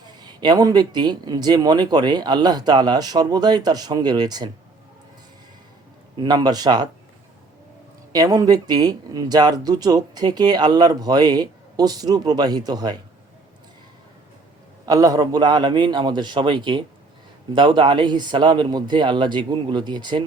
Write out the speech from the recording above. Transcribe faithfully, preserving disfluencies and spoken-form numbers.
এমন ব্যক্তি যে মনে করে আল্লাহ তাআলা সর্বদাই তার সঙ্গে রয়েছেন। নাম্বার সাত, এমন ব্যক্তি যার দু চোখ থেকে আল্লাহর ভয়ে অশ্রু প্রবাহিত হয়। আল্লাহ রাব্বুল আলামিন আমাদের সবাইকে দাউদ আলাইহিস সালামের মধ্যে আল্লাহ যে গুণগুলো দিয়েছেন।